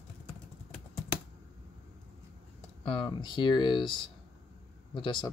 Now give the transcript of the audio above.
Here is the desktop.